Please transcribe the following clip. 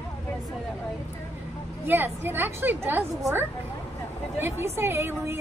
Did I say that right? Yes, it actually does work. If you say A. Louis.